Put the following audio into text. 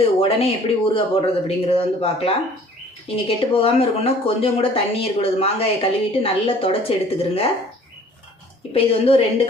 உடனே எப்படி ஊறுகாய் போடுறது அப்படிங்கிறத வந்து பார்க்கலாம். நீங்கள் கெட்டு போகாமல் இருக்கணும்னா கொஞ்சம் கூட தண்ணி இருக்கக்கூடாது. மாங்காயை கழுவிட்டு நல்லா தொடச்சி எடுத்துக்கிறோங்க. இப்போ இது வந்து ஒரு 2